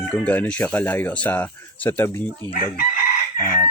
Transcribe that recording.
Kung gaano siya kalayo sa tabing ilog.